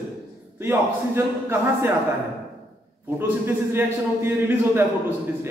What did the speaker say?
तो ये ऑक्सीजन कहां से आता है? फोटोसिंथेसिस रिएक्शन होती है, रिलीज होता है फोटोसिंथेसिस।